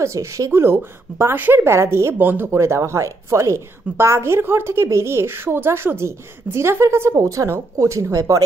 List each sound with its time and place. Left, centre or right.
0.0 s a woman's voice: right
2.5 s a woman's voice: right